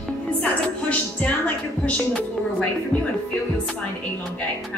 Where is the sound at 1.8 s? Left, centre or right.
Centre.